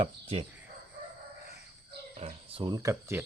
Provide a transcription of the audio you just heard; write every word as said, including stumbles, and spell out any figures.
กับเจ็ด ศูนย์กับเจ็ด